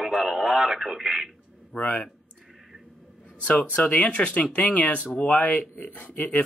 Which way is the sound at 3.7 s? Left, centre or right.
Left.